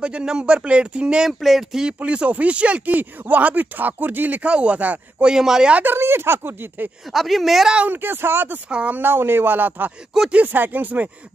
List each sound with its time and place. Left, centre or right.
0.0 s speech: centre
1.2 s speech: centre
2.0 s speech: right
4.4 s speech: right
5.2 s speech: centre
5.9 s speech: right
7.1 s a woman's voice: centre
7.9 s speech: right
8.6 s speech: right
8.9 s speech: right
10.1 s speech: centre
10.5 s speech: right